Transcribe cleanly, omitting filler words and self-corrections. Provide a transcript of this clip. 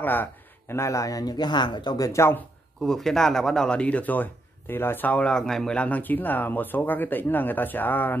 Là hiện nay là những cái hàng ở trong miền trong, khu vực phía Nam là bắt đầu là đi được rồi. Thì là sau là ngày 15 tháng 9 là một số các cái tỉnh là người ta sẽ.